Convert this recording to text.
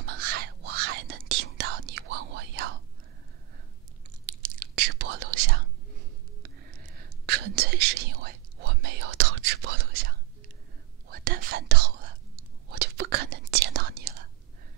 我还能听到你问我要直播录像，纯粹是因为我没有投直播录像。我但凡投了，我就不可能见到你了。